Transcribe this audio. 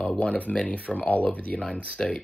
One of many from all over the United States.